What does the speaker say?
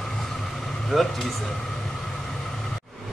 Hört diese.